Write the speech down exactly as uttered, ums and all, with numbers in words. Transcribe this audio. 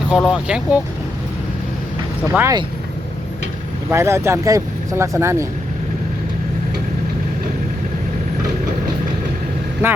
คอรอแข็งปุ๊ก สบาย สบายแล้วอาจารย์ใกล้ลักษณะนี้